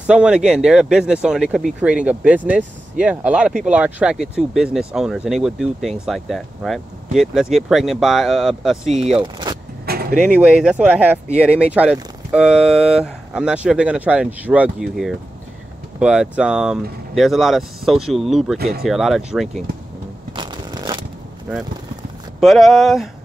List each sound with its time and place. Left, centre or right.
0.0 s speech: centre
9.9 s vehicle: right
10.2 s speech: centre
18.6 s speech: right
18.9 s speech: centre
20.3 s shuffling cards: centre
22.4 s speech: centre